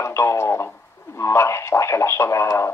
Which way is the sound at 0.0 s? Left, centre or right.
Left.